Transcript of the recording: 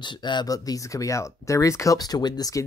But these are coming out. There is cups to win the skins.